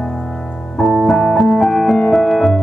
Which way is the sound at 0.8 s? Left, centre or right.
Centre.